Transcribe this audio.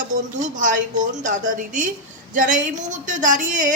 বন্ধু, ভাই, বোন, দাদা, দিদি, যারা এই মুহূর্তে দাঁড়িয়ে।